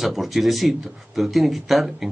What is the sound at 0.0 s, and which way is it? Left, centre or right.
Speech, centre.